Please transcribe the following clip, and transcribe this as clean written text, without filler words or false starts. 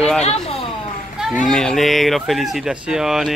Me alegro, felicitaciones.